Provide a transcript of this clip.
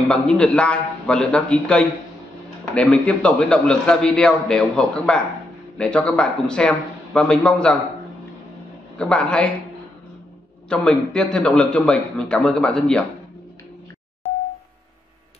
Bằng những lượt like và lượt đăng ký kênh để mình tiếp tục cái động lực ra video để ủng hộ các bạn, để cho các bạn cùng xem. Và mình mong rằng các bạn hãy cho mình tiếp thêm động lực cho mình. Mình cảm ơn các bạn rất nhiều.